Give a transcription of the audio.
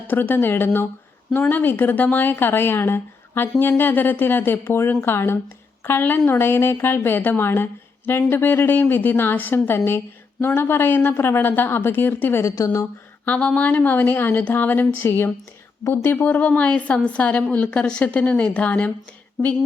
ശത്രുത നേടുന്നു. നുണ വികൃതമായ കറയാണ്. അജ്ഞന്റെ അധരത്തിൽ അതെപ്പോഴും കാണും. കള്ളൻ നുണയനേക്കാൾ ഭേദമാണ്. രണ്ടുപേരുടെയും വിധി നാശം തന്നെ. നുണ പറയുന്ന പ്രവണത അപകീർത്തി വരുത്തുന്നു. അവമാനം അവനെ അനുധാവനം ചെയ്യും. ബുദ്ധിപൂർവമായ സംസാരം ഉത്കർഷത്തിനു നിദാനം.